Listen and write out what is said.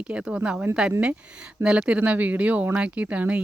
വന്ന് അവൻ തന്നെ നിലത്തിരുന്ന വീഡിയോ ഓണാക്കിയിട്ടാണ്.